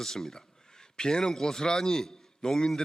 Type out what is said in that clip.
습니다. 피해는 고스란히 농민들.